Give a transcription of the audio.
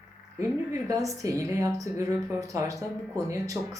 Ünlü bir gazete ile yaptığı bir röportajda bu konuya çok